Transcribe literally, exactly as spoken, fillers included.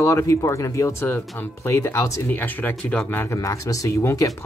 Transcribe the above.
A lot of people are going to be able to um, play the outs in the extra deck to Dogmatika Maximus, so you won't get